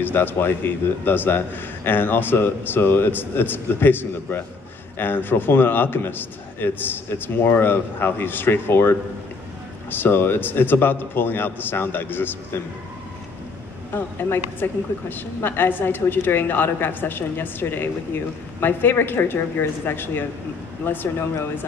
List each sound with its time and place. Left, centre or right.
0.0 s a man's voice: left
13.9 s a man's voice: left